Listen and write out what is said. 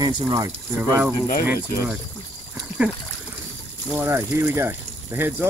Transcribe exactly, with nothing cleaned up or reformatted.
Hanson Road. They're available at Hanson Road. Righto, here we go. The head's off.